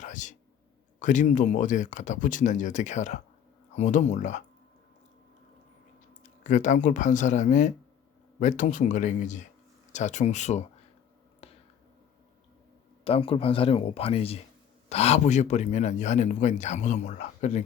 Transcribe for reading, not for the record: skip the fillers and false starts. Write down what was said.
하지. 그림도 뭐 어디에 갖다 붙였는지 어떻게 알아? 아무도 몰라. 그 땅굴 판 사람의 외통수 거래인 거지. 자충수. 땅굴 판 사람의 오판이지. 다 부셔버리면 이 안에 누가 있는지 아무도 몰라. 그러니까.